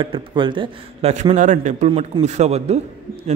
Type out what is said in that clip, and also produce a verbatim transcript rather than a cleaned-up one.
ట్రిప్కి వెళ్తే లక్ష్మీనారాయణ టెంపుల్ మటుకు మిస్ అవ్వద్దు.